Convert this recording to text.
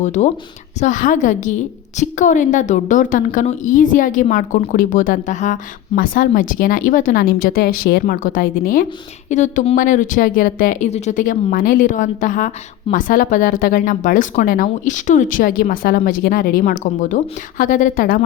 So ಹಾಗಾಗಿ ಚಿಕ್ಕವರಿಂದ ದೊಡ್ಡವ್ರ ತನಕನೂ ಈಸಿಯಾಗಿ ಮಾಡ್ಕೊಂಡು ಕುಡಿಬೋದಂತಹ ಮಸಾಲೆ ಮಜ್ಜಿಗೆನ ಇವತ್ತು ನಾನು ನಿಮ್ಮ ಜೊತೆ ಶೇರ್ ಮಾಡ್ಕೋತಾ ಇದ್ದೀನಿ. ಇದು ತುಂಬಾ ರುಚಿಯಾಗಿರುತ್ತೆ. ಇದ್ರ ಜೊತೆಗೆ ಮನೇಲಿರುವಂತಹ ಮಸಾಲ ಪದಾರ್ಥಗಳನ್ನ ಬಳಸ್ಕೊಂಡೆ ನಾವು ಇಷ್ಟು ರುಚಿಯಾಗಿ ಮಸಾಲ ಮಜ್ಜಿಗೆನ ರೆಡಿ ಮಾಡ್ಕೊಬೋದು. ಹಾಗಾದರೆ ತಡ.